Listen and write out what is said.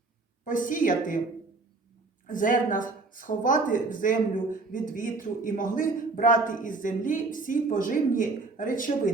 Посіяти зерна, сховати в землю від вітру і могли брати із землі всі поживні речовини.